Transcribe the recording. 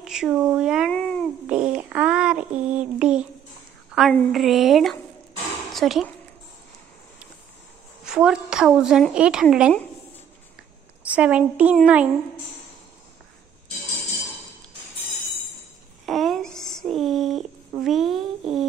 Hundred, 100, sorry, 4879 SEVEN.